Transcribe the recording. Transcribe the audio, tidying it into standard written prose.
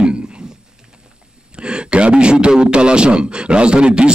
Cab ইস্যুতে উত্তাল আসাম। রাজধানী।